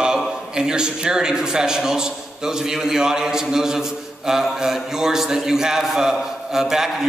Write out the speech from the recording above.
And your security professionals, those of you in the audience and those of yours that you have back in your